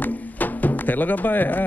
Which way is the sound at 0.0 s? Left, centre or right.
Left.